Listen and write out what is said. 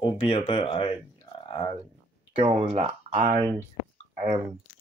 Will be about a girl that I am.